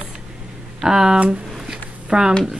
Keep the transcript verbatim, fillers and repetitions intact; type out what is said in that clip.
Um, from